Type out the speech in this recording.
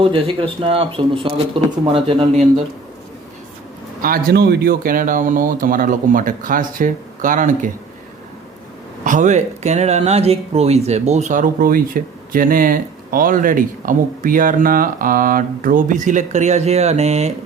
જય શ્રી કૃષ્ણ, આપ સૌનું સ્વાગત કરું છું મારા ચેનલની અંદર. આજનો વિડીયો કેનેડાનો તમારા લોકો માટે ખાસ છે, કારણ કે હવે કેનેડાના જ એક પ્રોવિન્સ છે, બહુ સારું પ્રોવિન્સ છે, જેને ઓલરેડી અમુક પીઆરના ડ્રો બી સિલેક્ટ કર્યા છે અને